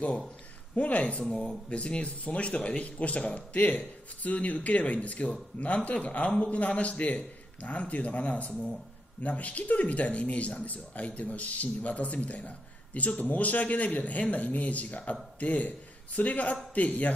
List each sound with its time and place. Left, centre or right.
0.7 s speech: left
1.2 s speech: centre
1.7 s speech: left